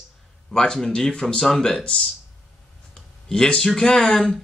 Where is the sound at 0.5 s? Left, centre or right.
Centre.